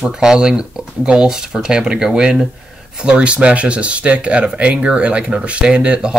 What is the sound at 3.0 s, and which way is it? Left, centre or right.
Speech, right.